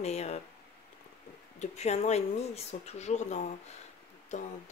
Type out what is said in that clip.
Mais depuis un an et demi, ils sont toujours dans